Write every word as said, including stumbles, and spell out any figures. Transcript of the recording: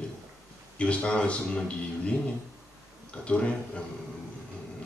И восстанавливаются многие явления, которые